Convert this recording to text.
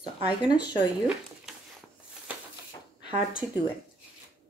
So I'm gonna show you how to do it.